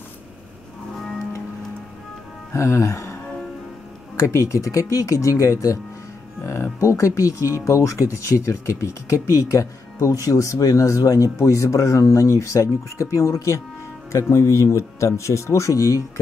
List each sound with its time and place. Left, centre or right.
2.5 s speech: left
4.2 s speech: left